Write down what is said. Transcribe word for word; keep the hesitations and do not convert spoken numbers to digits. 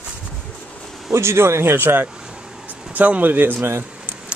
What you doing in here, Track? Tell them what it is, man.